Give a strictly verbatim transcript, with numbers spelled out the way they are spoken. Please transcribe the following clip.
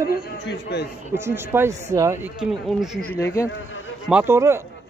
Bu? Uchinchi pozitsiya. Uchinchi pozitsiya, ikki ming o'n uchinchi yil ekan. Motori.